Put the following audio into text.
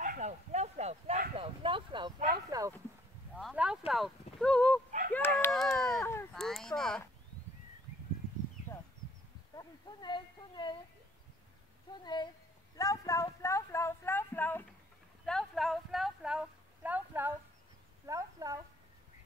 Lauf, lauf, lauf, lauf, lauf, lauf, lauf, lauf, lauf. Ja. Lauf, lauf. Du. Ja, super. So. Das ist Tunnel, Tunnel, Tunnel. Lauf, lauf, lauf, lauf, lauf, lauf. Lauf, lauf, lauf, lauf, lauf, lauf, lauf, lauf.